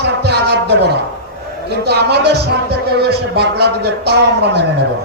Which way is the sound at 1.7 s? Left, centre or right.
Right.